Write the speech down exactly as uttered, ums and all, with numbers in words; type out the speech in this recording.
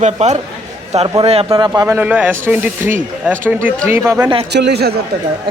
ব্যাপার। তারপরে আপনারা পাবেন হলো S twenty three. S twenty three পাবেন একচল্লিশ হাজার টাকায়।